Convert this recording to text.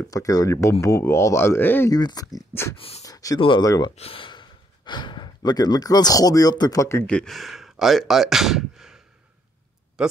Fucking when you boom boom all the hey you. She knows what I'm talking about. Look what's holding up the fucking gate. That's.